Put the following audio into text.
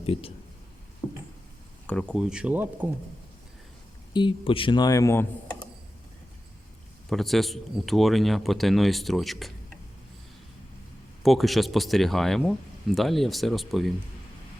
Під крокуючу лапку і починаємо процес утворення потайної строчки. Поки що спостерігаємо, далі я все розповім.